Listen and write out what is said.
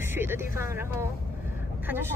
雪的地方，然后它就是。